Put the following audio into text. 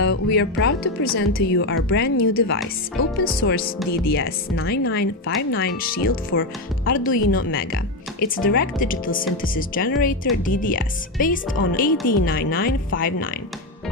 We are proud to present to you our brand new device, open source DDS9959 Shield for Arduino Mega. It's a direct digital synthesis generator DDS based on AD9959.